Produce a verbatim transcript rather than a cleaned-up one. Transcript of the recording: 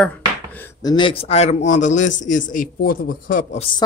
The next item on the list is a fourth of a cup of salt.